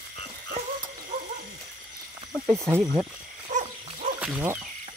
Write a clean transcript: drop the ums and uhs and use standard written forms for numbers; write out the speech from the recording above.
มันไปใส่เบิด เดี๋ยว